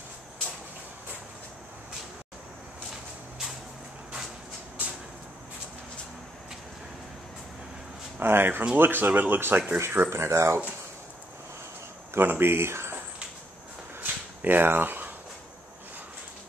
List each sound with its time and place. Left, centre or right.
8.2 s speech: right
10.0 s speech: right
12.2 s speech: right
14.0 s a sound: right